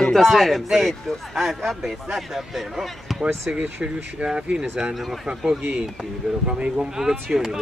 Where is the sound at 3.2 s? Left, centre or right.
Right.